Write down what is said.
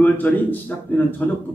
유월절이 시작되는 저녁부터.